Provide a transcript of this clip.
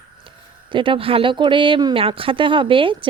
তো এটা ভালো করে মাখাতে হবে।